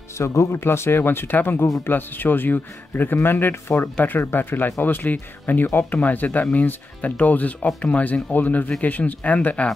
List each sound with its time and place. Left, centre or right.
0.2 s speech: left
5.9 s speech: left